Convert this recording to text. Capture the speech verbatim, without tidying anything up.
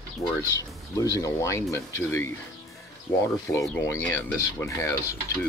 Where it's losing alignment to the water flow going in. This one has two.